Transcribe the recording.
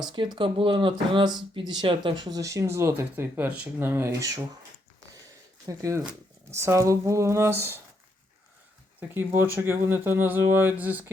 Скидка була на 13,50, так що за 7 злотих той перчик нам вийшов. Таке сало було у нас. Такий бочок, як вони то називають, зі.